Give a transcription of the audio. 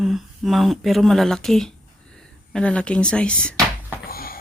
Pero malalaki. Malalaking size.